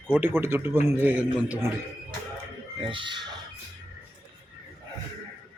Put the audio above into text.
ಕೋಟಿ ಕೋಟಿ ದುಡ್ಡು ಬಂದರೆ ಏನು ಬಂತು ನೋಡಿ. ಎಸ್.